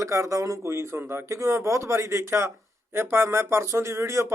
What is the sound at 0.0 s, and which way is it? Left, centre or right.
Speech, right.